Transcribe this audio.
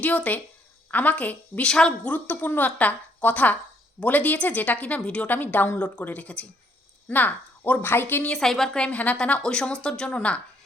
ভিডিওতে আমাকে বিশাল গুরুত্বপূর্ণ একটা কথা বলে দিয়েছে, যেটা কিনা ভিডিওটা আমি ডাউনলোড করে রেখেছি। না, ওর ভাইকে নিয়ে সাইবার ক্রাইম হেনা তেনা ওই সমস্তর জন্য না।